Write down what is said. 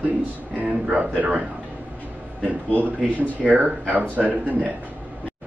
Please, and drop that around. Then pull the patient's hair outside of the net.